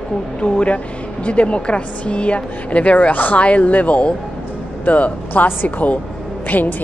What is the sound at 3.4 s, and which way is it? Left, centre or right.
A woman's voice, left.